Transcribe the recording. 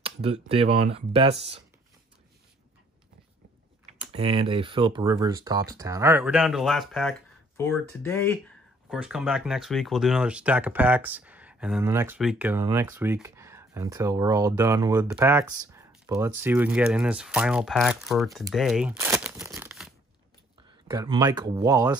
Davone Bess. And a Philip Rivers Topps Town. All right, we're down to the last pack for today. Of course, come back next week. We'll do another stack of packs. And then the next week and the next week until we're all done with the packs. But let's see what we can get in this final pack for today. Got Mike Wallace.